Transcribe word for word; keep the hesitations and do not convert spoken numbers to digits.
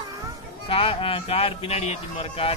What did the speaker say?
Car car பின்னாடி ஏற்றி போகிற கார்.